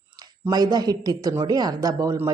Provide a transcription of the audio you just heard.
ಮೈದಾ ಹಿಟ್ಟಿತ್ತು ನೋಡಿ, ಅರ್ಧ ಬೌಲ್.